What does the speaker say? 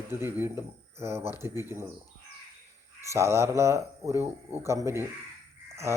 വൈദ്യുതി വീണ്ടും വർദ്ധിപ്പിക്കുന്നത്? സാധാരണ ഒരു കമ്പനി.